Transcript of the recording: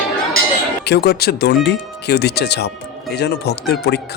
কেউ কাটছে দণ্ডি, কেউ দিচ্ছে ঝাঁপ, এ যেন ভক্তের পরীক্ষা।